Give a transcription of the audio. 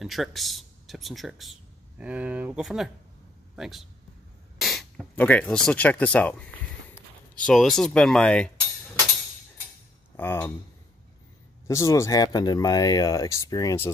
and tricks, tips and tricks. And we'll go from there. Thanks. Okay, let's check this out. So this has been my, this is what's happened in my experiences.